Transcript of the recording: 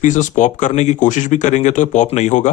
Pieces pop करने की कोशिश भी करेंगे तो ये पॉप नहीं होगा।